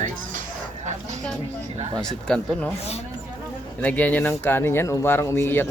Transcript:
Nice. Pansit canton, no? Pinagyan niya ng kanin yan. Parang umiiyak.